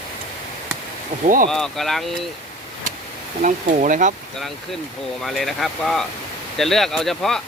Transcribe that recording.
โอ้โห ก็กำลัง กำลังโผล่เลยครับ กำลังขึ้นโผล่มาเลยนะครับ ก็จะเลือกเอาเฉพาะ